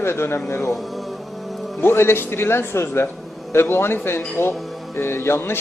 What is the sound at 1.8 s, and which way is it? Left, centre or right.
A man's voice, left.